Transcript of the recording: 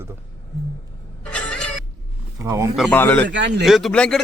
चला, ओमकार पण आलेले. ए, तू ब्लँकेट.